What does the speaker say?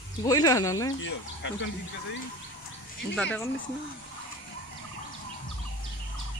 বহি লোৱা নহ'লে। দাদাকৰ নিচিনা।